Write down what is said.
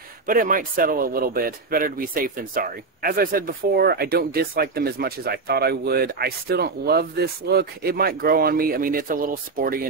But it might settle a little bit. Better to be safe than sorry. As I said before, I don't dislike them as much as I thought I would. I still don't love this look. It might grow on me. I mean, it's a little sporty.